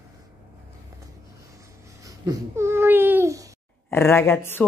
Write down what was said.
Ragazzuoli.